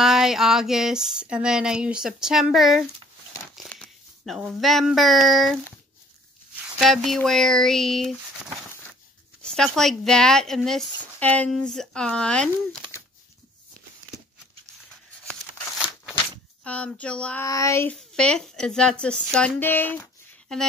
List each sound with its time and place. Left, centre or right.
0.0 s speech: centre
6.8 s speech: centre
9.4 s speech: centre
16.6 s speech: centre